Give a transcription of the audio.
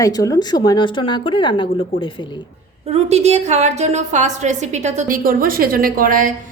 তাই চলুন সময় নষ্ট না করে রান্নাগুলো করে ফেলি। রুটি দিয়ে খাওয়ার জন্য ফার্স্ট রেসিপিটা তো তৈরি করবো, সেজন্য কড়ায়।